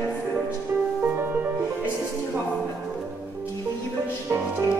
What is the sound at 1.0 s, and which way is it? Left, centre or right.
Music, right.